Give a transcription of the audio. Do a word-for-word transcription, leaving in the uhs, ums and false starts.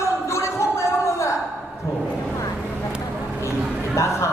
อยู่ในคุกเลยพวกมึงอ่ะ โถ อีตาขาว